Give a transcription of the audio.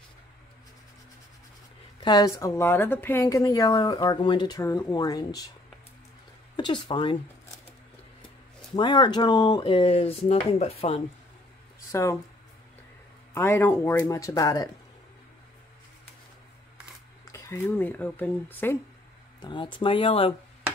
Because a lot of the pink and the yellow are going to turn orange, which is fine. My art journal is nothing but fun, so I don't worry much about it. Okay, let me open, see, that's my yellow.